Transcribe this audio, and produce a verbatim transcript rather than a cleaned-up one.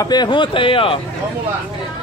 A pergunta aí, ó. Vamos lá.